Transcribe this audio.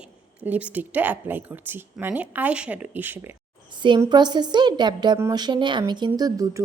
লিপস্টিকটা অ্যাপ্লাই করছি, মানে আই শ্যাডো হিসেবে। সেম প্রসেসে ড্যাব ড্যাব মোশনে আমি কিন্তু দুটো।